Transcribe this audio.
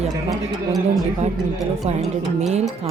ಯಪ್ಪ, ಒಂದೊಂದು ಡಿಪಾರ್ಟ್ಮೆಂಟಲ್ಲೂ 500 ಮೇಲೆ.